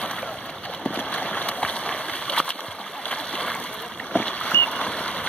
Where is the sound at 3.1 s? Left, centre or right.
Left.